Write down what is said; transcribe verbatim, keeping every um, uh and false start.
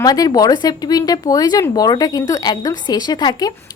আমাদের বড় সেফটি পিনটা প্রয়োজন, বড়টা কিন্তু একদম শেষে থাকে।